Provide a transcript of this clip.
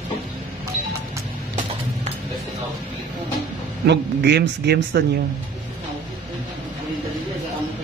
Mag games games ta niyo.